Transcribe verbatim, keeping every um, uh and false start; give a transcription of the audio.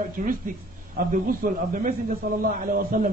Characteristics of the ghusl of the Messenger sallallahu alaihi wasallam.